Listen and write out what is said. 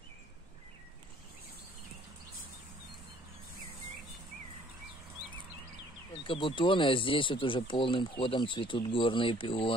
Только бутоны, а здесь вот уже полным ходом цветут горные пионы.